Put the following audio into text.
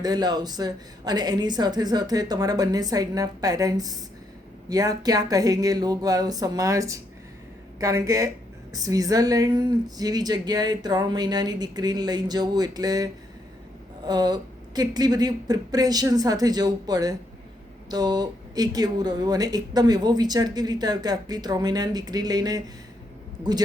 Hurdle આવશે અને એની સાથે સાથે તમારા બંને સાઈડના પેરેન્ટ્સ યા ક્યા કહેંગે લોગવાળો સમાજ, કારણ કે સ્વિટ્ઝરલેન્ડ જેવી જગ્યાએ 3 મહિનાની દીકરીને લઈને જવું એટલે કેટલી બધી પ્રિપરેશન સાથે જવું પડે. તો એ કેવું રહ્યું અને એકદમ એવો વિચાર કેવી રીતે આવ્યો કે આટલી 3 મહિનાની દીકરી લઈને ગુજરાત?